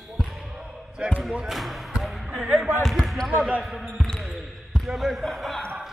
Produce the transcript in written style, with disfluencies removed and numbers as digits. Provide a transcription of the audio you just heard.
Hey, everybody gets you. I love it. You know what I mean?